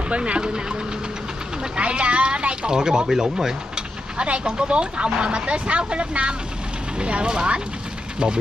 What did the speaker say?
Bên nào, bên nào, bên nào? Tại ra ở đây còn Ôi, cái bột bị lủng rồi. Ở đây còn có 4 phòng mà tới 6 cái lớp 5. Bây giờ qua bển. Bột bị.